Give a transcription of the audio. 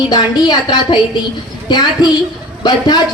દાંડી યાત્રા થઈ હતી, ત્યાંથી બધા જ.